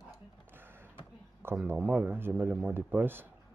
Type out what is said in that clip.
Comme normal, hein, je mets le mot de passe.